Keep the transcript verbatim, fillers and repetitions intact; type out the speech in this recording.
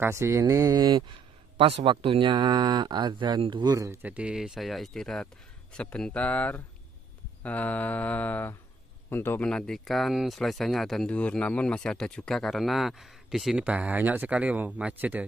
Lokasi ini pas waktunya azan duhur, jadi saya istirahat sebentar uh, untuk menantikan selesainya azan duhur. Namun masih ada juga karena di sini banyak sekali masjid ya.